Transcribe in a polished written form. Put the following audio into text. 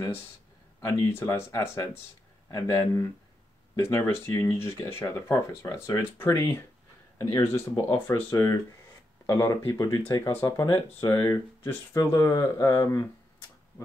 Unutilized assets, and then there's no risk to you and you just get a share of the profits, right? So it's pretty an irresistible offer, so a lot of people do take us up on it. So just fill the